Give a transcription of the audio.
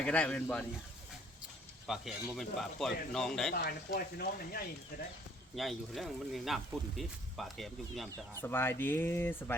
ก็ได้เป็นบ่นี่ ปลาแขนบ่แม่นปลาปล่อยน้องได้ ตายนะปล่อยสิน้องน่ะใหญ่จะได้ ใหญ่อยู่แล้วมันน้ำพุ่นติปลาแขมอยู่น้ำสะอาด สบายดีสบาย